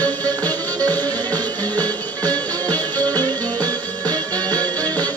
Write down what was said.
(no speech)